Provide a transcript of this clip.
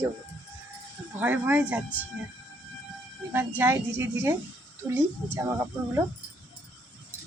ভয়ে ভয়ে যাচ্ছি না। এবার যাই, ধীরে ধীরে তুলি জামা কাপড়গুলো।